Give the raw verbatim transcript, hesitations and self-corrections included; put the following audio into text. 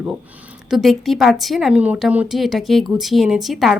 তো দেখতেই পাচ্ছেন আমি মোটামুটি এটাকে গুছিয়ে এনেছি। তার।